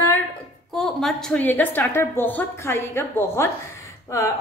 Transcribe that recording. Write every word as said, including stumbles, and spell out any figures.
को मत छोड़िएगा, स्टार्टर बहुत खाइएगा, बहुत।